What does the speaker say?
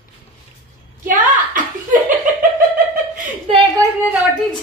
क्या? देखो इसने रोटी।